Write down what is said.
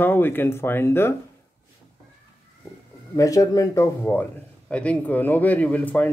How we can find the measurement of wall. I think nowhere you will find.